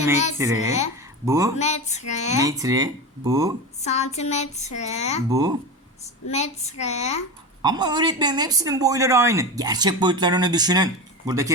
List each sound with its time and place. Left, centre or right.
0.3 s speech: centre
1.5 s female singing: centre
2.4 s speech: centre
3.8 s speech: centre
5.3 s speech: centre
6.3 s speech: centre
7.6 s speech: centre